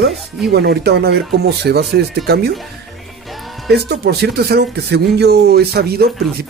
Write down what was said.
Y bueno, ahorita van a ver cómo se va a hacer este cambio. Esto, por cierto, es algo que según yo he sabido, principalmente.